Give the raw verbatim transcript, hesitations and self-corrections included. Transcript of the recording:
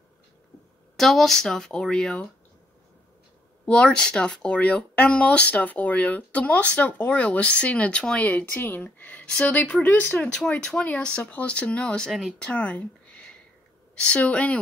Double Stuffed Oreo, Large Stuffed Oreo, and Most Stuffed Oreo. The Most Stuffed Oreo was seen in twenty eighteen, so they produced it in twenty twenty as opposed to notice any time. So anyway.